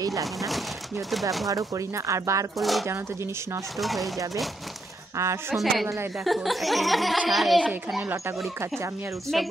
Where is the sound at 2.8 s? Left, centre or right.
Right.